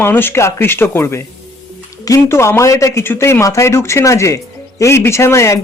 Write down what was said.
মানুষকে আকৃষ্ট করবে। কিন্তু আমার এটা কিছুতেই মাথায় ঢুকছে না যে এই বিছানায়।